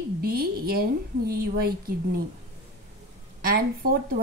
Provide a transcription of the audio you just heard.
D N E Y, kidney. And fourth.